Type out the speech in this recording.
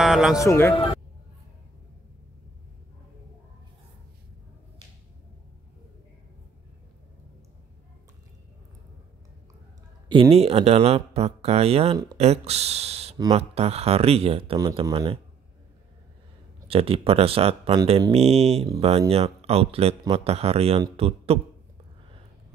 Langsung ya. Ini adalah pakaian ex Matahari ya teman-teman ya. Jadi pada saat pandemi banyak outlet Matahari yang tutup.